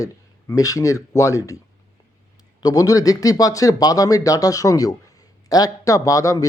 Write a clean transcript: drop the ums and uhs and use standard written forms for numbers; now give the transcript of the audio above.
মেশিনের কোয়ালিটি। তো বন্ধুরা দেখতেই পাচ্ছেন বাদামের ডাঁটার সঙ্গেও একটা বাদাম।